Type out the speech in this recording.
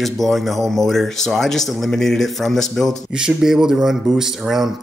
Just blowing the whole motor. So I just eliminated it from this build. You should be able to run boost around